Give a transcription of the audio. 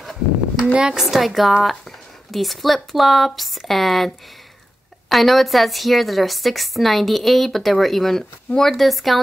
Next, I got these flip-flops, and I know it says here that they're $6.98, but there were even more discounts.